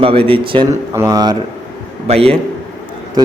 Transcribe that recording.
ভাবে দিচ্ছেন আমার ভাইয়ে। তো।